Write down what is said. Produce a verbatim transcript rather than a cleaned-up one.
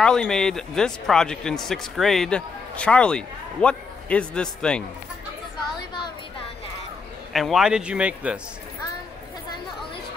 Charlie made this project in sixth grade. Charlie, what is this thing? It's a volleyball rebound net. And why did you make this? Um, because I'm the only